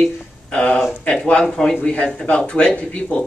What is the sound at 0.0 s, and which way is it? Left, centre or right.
Speech, left.